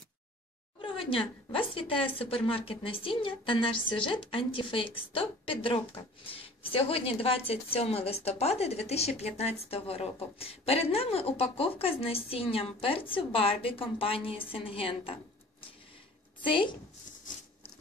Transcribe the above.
Доброго дня! Вас вітає супермаркет насіння та наш сюжет «Антифейк. Стоп підробка». Сьогодні 27 листопада 2015 року. Перед нами упаковка з насінням перцю Барбі компанії Сингента. Цей